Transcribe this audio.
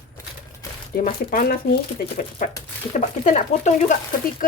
Dia masih panas ni, kita cepat-cepat. Kita nak potong juga ketika.